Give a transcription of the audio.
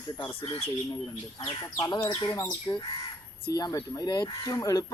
ടെറസിൽ ചെയ്യുന്നവരുണ്ട്. അതൊക്കെ പലതരത്തിൽ നമുക്ക് ചെയ്യാൻ പറ്റും. അതിലേറ്റവും എളുപ്പം.